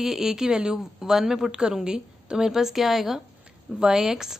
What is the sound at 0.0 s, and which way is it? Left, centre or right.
A woman's voice, centre.